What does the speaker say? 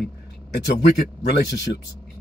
into wicked relationships.